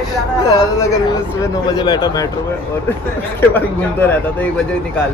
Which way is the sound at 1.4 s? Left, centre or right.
Centre.